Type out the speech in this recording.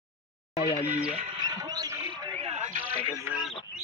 आदमी है।